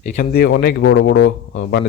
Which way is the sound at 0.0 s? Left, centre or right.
Left.